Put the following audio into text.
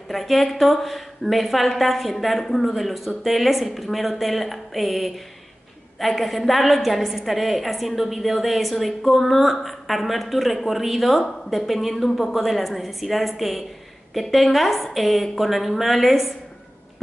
Trayecto. Me falta agendar uno de los hoteles, el primer hotel hay que agendarlo, ya les estaré haciendo video de eso, de cómo armar tu recorrido, dependiendo un poco de las necesidades que tengas con animales.